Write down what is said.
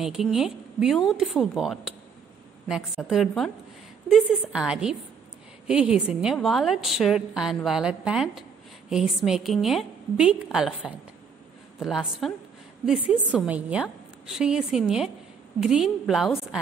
Making a beautiful boat. Next, the third one. This is Arif. He is in a violet shirt and violet pant. He is making a big elephant. The last one. This is Sumaiya. She is in a green blouse.